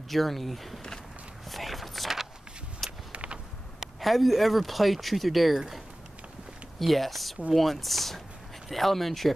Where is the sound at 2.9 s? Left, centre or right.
Right.